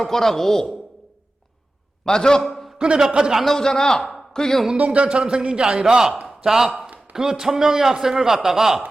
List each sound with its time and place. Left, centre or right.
0.0 s speech: centre
2.0 s speech: centre
2.7 s a man's voice: right
3.4 s speech: centre
4.8 s speech: right
5.0 s a man's voice: right
6.2 s a sound: centre
7.1 s a man's voice: centre